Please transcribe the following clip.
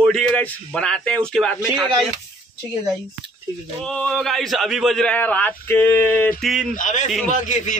ठीक है गाइस, बनाते हैं उसके बाद में खाते हैं। ठीक है गाइस, ठीक है। तो गाइस अभी बज रहा है रात के 3। अबे सुबह के 3।